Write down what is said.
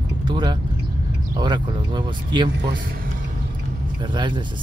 Cultura, ahora con los nuevos tiempos, ¿verdad? Es necesario.